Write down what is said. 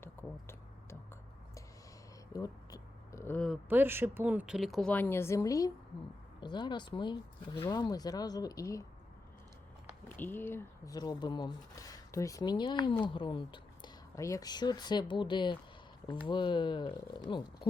Так от, так. І от перший пункт лікування землі зараз ми з вами зразу і зробимо. Тобто міняємо ґрунт. А якщо це буде в, ну,